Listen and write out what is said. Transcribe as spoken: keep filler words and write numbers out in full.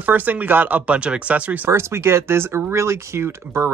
First thing, we got a bunch of accessories. First, we get this really cute beret.